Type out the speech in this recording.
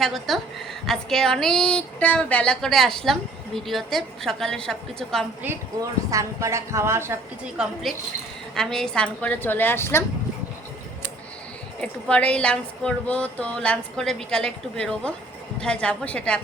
স্বাগত। আজকে অনেকটা বেলা করে আসলাম ভিডিওতে। সকালে সব কিছু কমপ্লিট, ওর স্নান করা, খাওয়া সব কিছুই কমপ্লিট। আমি এই স্নান করে চলে আসলাম। একটু পরেই লাঞ্চ করব, তো লাঞ্চ করে বিকালে একটু বেরোবো। কোথায় যাব সেটা।